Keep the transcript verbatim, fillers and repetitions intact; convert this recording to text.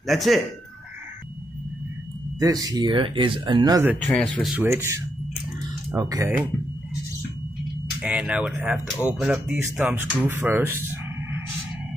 That's it. This here is another transfer switch. Okay. And I would have to open up these thumb screw first.